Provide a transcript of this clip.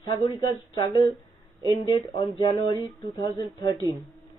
Sagorika's struggle ended on January 2013.